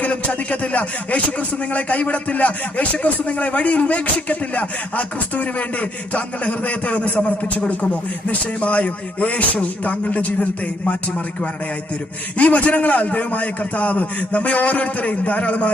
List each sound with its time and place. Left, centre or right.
0.5 s a man's voice: left
6.1 s a man's voice: left
12.4 s a man's voice: left